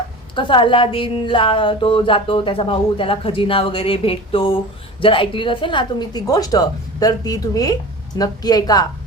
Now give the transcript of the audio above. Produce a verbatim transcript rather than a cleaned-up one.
कसं अल्लादीनला तो जातो, त्याचा भाऊ, त्याला खजिना वगैरे भेटतो. जर ऐकली नसेल ना तुम्ही ती गोष्ट, तर ती तुम्ही नक्की ऐका.